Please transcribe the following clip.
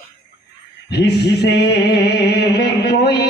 हिस्से में कोई।